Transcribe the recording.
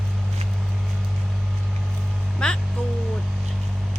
มะกรูด